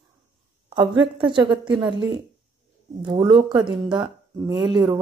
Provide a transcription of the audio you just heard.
ಅವ್ಯಕ್ತ ಜಗತ್ತಿನಲ್ಲಿ ಭೂಲೋಕದಿಂದ ಮೇಲಿರುವ.